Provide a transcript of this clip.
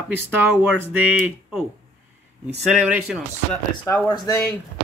Happy Star Wars Day. Oh, in celebration of Star Wars Day.